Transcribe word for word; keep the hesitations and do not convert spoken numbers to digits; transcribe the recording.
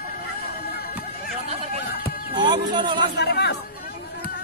Bagus sono, Mas. Mas.